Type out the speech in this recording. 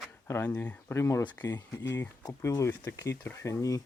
Ранні приморозки, і купили ось такі торфяні.